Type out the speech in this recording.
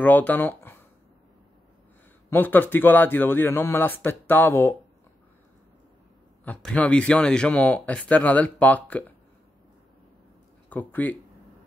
Ruotano. Molto articolati, devo dire, non me l'aspettavo a prima visione, diciamo, esterna del pack. Ecco qui.